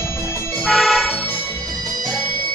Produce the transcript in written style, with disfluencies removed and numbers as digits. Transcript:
(no speech)